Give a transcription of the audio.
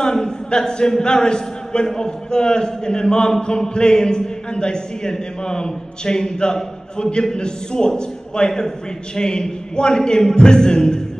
That's embarrassed when of thirst an Imam complains, and I see an Imam chained up, forgiveness sought by every chain, one imprisoned.